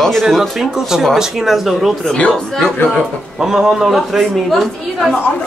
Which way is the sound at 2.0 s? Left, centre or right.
Centre.